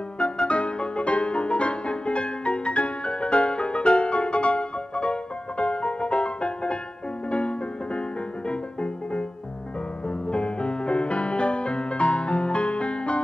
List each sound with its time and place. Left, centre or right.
0.2 s music: left